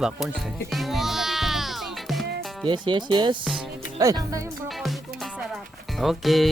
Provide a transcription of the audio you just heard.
Ba, cornstarch? Yes. Ay! Lang daw yung broccoli kung masarap. Okay.